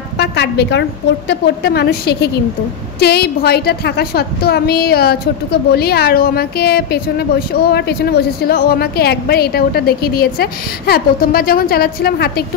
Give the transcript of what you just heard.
পা কাটবে, কারণ পড়তে পড়তে মানুষ শেখে। কিন্তু সেই ভয়টা থাকা সত্ত্বেও আমি ছোট্টুকে বলি, আর ও আমাকে পেছনে বসে, ও আমার পেছনে বসেছিল, ও আমাকে একবার এটা ওটা দেখিয়ে দিয়েছে। হ্যাঁ, প্রথমবার যখন চালাচ্ছিলাম হাতে একটু।